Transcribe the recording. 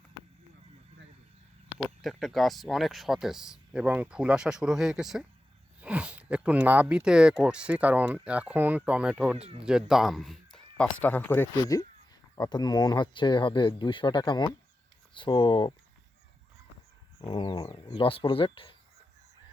প্রত্যেকটা গাছ অনেক সতেজ এবং ফুল আসা শুরু হয়ে গেছে। একটু নাবিতে করছি, কারণ এখন টমেটোর যে দাম 5 টাকা করে কেজি, অর্থাৎ মন হচ্ছে হবে 200 টাকা মন। So loss project.